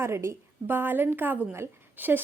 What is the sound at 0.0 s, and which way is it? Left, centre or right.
A woman's voice, right.